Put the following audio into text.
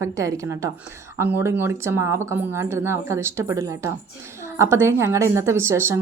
Perfect ആയിരിക്കണം കേട്ടോ. അങ്ങോട്ടും ഇങ്ങോട്ടും ഇച്ചിരി മാവൊക്കെ മുങ്ങാണ്ടിരുന്നാൽ അവർക്കത് ഇഷ്ടപ്പെടില്ല കേട്ടോ. അപ്പോൾ അതേ ഞങ്ങളുടെ ഇന്നത്തെ വിശേഷം.